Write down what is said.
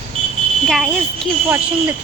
Guys, keep watching.